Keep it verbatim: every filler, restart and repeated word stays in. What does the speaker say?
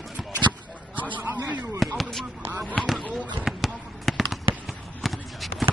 I knew you would. I would have went for I would.